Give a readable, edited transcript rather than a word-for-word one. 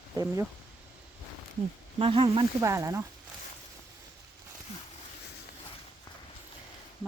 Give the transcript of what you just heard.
เต็มอยู่ นี่มาหั่งมันคือว่าแหละเนาะ